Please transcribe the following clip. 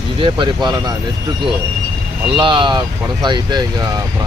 ఇదే పరిపాలన నెక్స్ట్కు మళ్ళా కొనసాగితే ఇంకా.